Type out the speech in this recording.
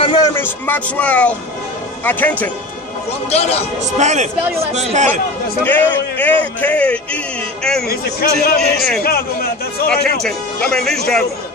My name is Maxwell Akenten. From Ghana. Spell it. Spell your last name. Spell it. A-K-E-N-T-E-N. Akenten. I'm a lease driver.